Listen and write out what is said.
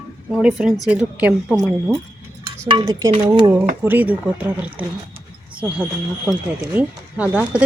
ನೋಡಿ ಫ್ರೆಂಡ್ಸ್, ಇದು ಕೆಂಪು ಮಣ್ಣು. ಸೊ ಇದಕ್ಕೆ ನಾವು ಕುರಿದು ಗೊಬ್ಬರ ಬರುತ್ತಲ್ಲ, ಸೊ ಅದನ್ನು ಹಾಕ್ಕೊತಾ ಇದ್ದೀವಿ. ಅದು ಹಾಕಿದ್ರೆ.